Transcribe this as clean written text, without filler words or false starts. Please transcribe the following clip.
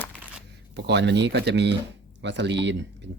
อุปกรณ์วันนี้ก็จะมีวัสลีนเป็น